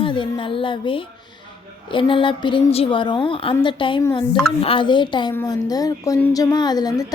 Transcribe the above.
அது நல்லாவே எண்ணெய்லாம் பிரிஞ்சு வரும். அந்த டைம் வந்து அதே டைம் வந்து கொஞ்சமாக அதுலேருந்து.